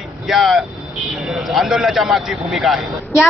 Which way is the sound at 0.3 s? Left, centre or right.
Centre.